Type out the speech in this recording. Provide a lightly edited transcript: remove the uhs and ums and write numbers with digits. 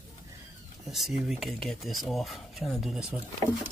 Let's see if we can get this off. I'm trying to do this one.